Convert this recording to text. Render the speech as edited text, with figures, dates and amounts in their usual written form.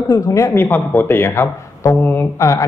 คือคนนี้มีความผิดปกติครับตรง